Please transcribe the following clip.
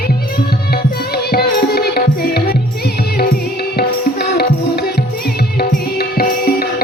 సాయినాథుని సేవలు చేయండి, ఆ పూజలు చేయండి.